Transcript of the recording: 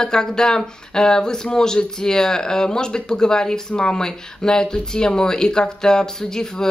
Когда вы сможете, может быть, поговорив с мамой на эту тему и как-то обсудив